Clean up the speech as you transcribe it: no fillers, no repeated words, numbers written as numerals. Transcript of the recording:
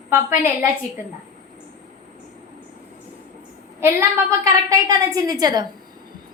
പപ്പന്റെ എല്ലാ ചീട്ടുന്ന എല്ലാം പപ്പ കറക്റ്റായിട്ടാണ് ചിന്തിച്ചത്.